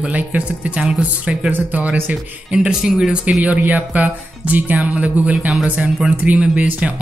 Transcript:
को लाइक कर सकते हैं, चैनल को सब्सक्राइब कर सकते हो और ऐसे इंटरेस्टिंग वीडियोस के लिए। और ये आपका जी कैम मतलब गूगल कैमरा 7.3 में बेस्ड है।